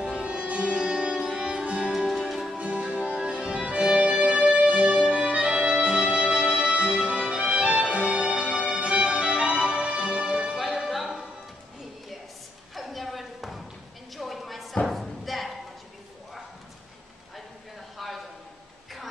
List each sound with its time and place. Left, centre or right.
0.0 s sitar: right
1.9 s music: centre
2.5 s music: right
3.2 s music: right
10.6 s music: centre
12.7 s a sound: centre
14.9 s thump: centre
17.9 s a sound: centre